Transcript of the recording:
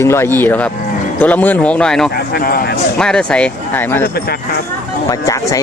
ถึง120แล้วครับ ตัวละ16,000หน่อยเนาะ มาได้ใส่ได้มา ประจักษ์ครับ ประจักษ์ใส่